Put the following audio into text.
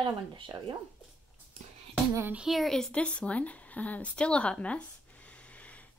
I wanted to show you. And then here is this one, still a hot mess.